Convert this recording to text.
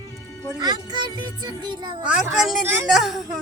अंकलने दिलं.